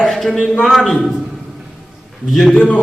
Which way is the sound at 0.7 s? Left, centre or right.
Centre.